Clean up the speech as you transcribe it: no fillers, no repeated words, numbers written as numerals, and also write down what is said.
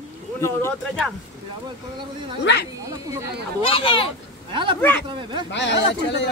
1, 2, 3, ya. Allá la puso otra vez, ¿ves? Vaya, ya.